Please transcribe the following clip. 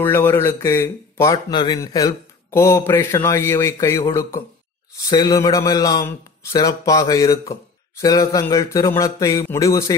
உள்ளவர்களுக்கு பார்ட்னரின் help, cooperation ஆகியவை கை கொடுக்கும். செல்லுமிடமெல்லாம் சிறப்பாக இருக்கும். சிலர் தங்கள் திருமணத்தை முடிவு.